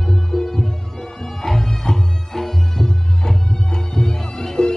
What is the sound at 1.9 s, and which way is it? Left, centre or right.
Music, centre.